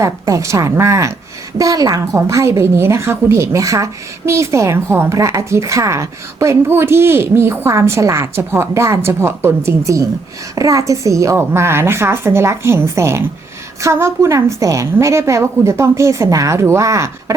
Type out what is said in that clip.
แบบแตกฉานมาก ด้านหลังของไพ่ใบนี้นะคะ คุณเห็นไหมคะ มีแสงของพระอาทิตย์ค่ะ เป็นผู้ที่มีความฉลาดเฉพาะด้านเฉพาะตนจริง ๆ ราชสีห์ออกมานะคะ สัญลักษณ์แห่งแสงคำว่าผู้นำแสงไม่ได้แปลว่าคุณจะต้องเทศนาหรือว่า